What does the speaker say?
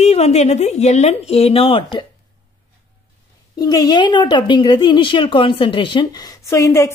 வந்து என்னது? ln A naught. இங்க A naught அப்படிங்கிறது initial concentration. So இந்த